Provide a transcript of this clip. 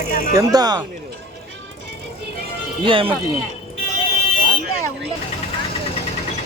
ఎంత ఈ అమ్మకి?